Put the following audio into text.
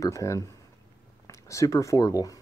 Pen. Super affordable.